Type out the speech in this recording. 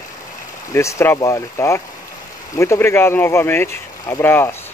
desse trabalho, tá? Muito obrigado novamente. Abraço.